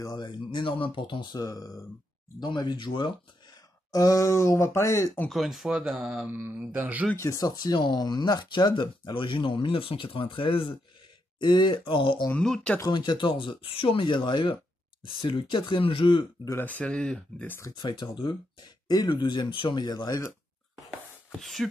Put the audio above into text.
Drive a une énorme importance dans ma vie de joueur. On va parler encore une fois d'un jeu qui est sorti en arcade, à l'origine en 1993, et en août 94 sur Mega Drive. C'est le quatrième jeu de la série des Street Fighter 2, et le deuxième sur Mega Drive.